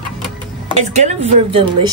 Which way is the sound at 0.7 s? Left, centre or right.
Centre.